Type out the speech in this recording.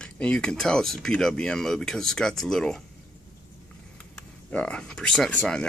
And you can tell it's the PWM mode because it's got the little percent sign there.